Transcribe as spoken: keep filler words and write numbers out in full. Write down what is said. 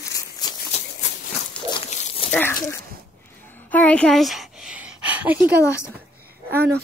Alright, guys. I think I lost him. I don't know.